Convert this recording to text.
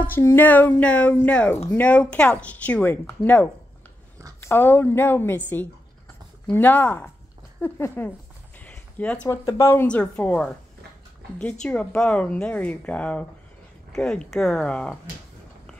No, no, no. No couch chewing. No. Oh, no, Missy. Nah. That's what the bones are for. Get you a bone. There you go. Good girl.